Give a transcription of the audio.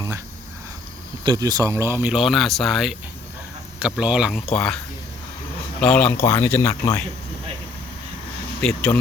นะ ติดอยู่สองล้อมีล้อหน้าซ้าย กับล้อหลังขวา ล้อหลังขวานี่จะหนักหน่อย ติดจน